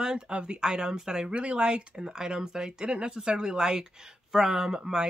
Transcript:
Of the items that I really liked and the items that I didn't necessarily like from my